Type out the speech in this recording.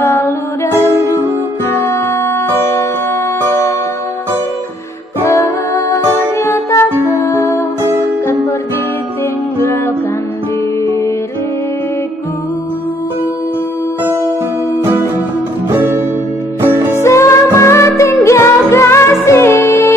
Lalu dan duka, ternyata kau kan pergi tinggalkan diriku. Selamat tinggal kasih.